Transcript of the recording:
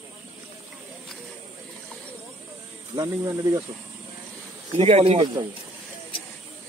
Landing man এদিকে আসো। ঠিক আছে, ঠিক আছে।